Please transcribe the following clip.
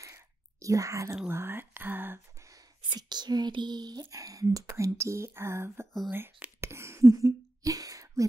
You had a lot of security and plenty of lift with.